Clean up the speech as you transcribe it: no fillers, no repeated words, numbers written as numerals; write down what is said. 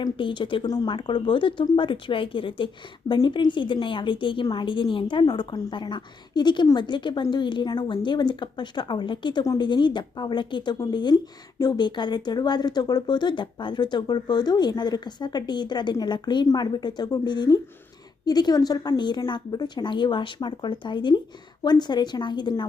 Tea ಜೊತೆಗೂ ಮಾಡ್ಕೊಳ್ಬೋದು, ತುಂಬ ರುಚಿಯಾಗಿರುತ್ತೆ. ಬನ್ನಿ ಫ್ರೆಂಡ್ಸ್, ಇದನ್ನು ಯಾವ ರೀತಿಯಾಗಿ ಮಾಡಿದ್ದೀನಿ ಅಂತ ನೋಡ್ಕೊಂಡು ಬರೋಣ. ಇದಕ್ಕೆ ಮೊದಲಿಗೆ ಬಂದು ಇಲ್ಲಿ ನಾನು ಒಂದೇ ಒಂದು ಕಪ್ಪಷ್ಟು ಅವಲಕ್ಕಿ ತೊಗೊಂಡಿದ್ದೀನಿ, ದಪ್ಪ ಅವಲಕ್ಕಿ ತೊಗೊಂಡಿದ್ದೀನಿ. ನೀವು ಬೇಕಾದರೆ ತೆಳುವಾದರೂ ತೊಗೊಳ್ಬೋದು, ದಪ್ಪ ಆದರೂ ತೊಗೊಳ್ಬೋದು. ಏನಾದರೂ ಕಸ ಕಡ್ಡಿ ಇದ್ದರೆ ಅದನ್ನೆಲ್ಲ ಕ್ಲೀನ್ ಮಾಡಿಬಿಟ್ಟು ತೊಗೊಂಡಿದ್ದೀನಿ. ಇದಕ್ಕೆ ಒಂದು ಸ್ವಲ್ಪ ನೀರನ್ನು ಹಾಕ್ಬಿಟ್ಟು ಚೆನ್ನಾಗಿ ವಾಶ್ ಮಾಡ್ಕೊಳ್ತಾ ಇದ್ದೀನಿ. ಒಂದು ಸರಿ ಚೆನ್ನಾಗಿ ಇದನ್ನು.